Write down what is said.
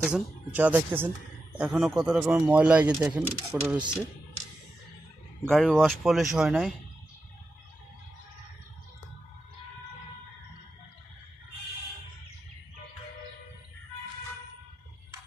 যা দেখতেছেন এখনো কত রকমের ময়লা এই যে দেখেন পড়ে রয়েছে। গাড়ি ওয়াশ পলিশ হয় নাই।